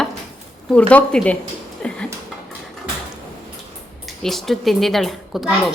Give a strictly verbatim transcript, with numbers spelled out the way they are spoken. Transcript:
ಹುರ್ದೋಗ್ತಿದೆ. ಎಷ್ಟು ತಿಂದಿದ್ದಾಳೆ ಕುತ್ಕೊಂಡು.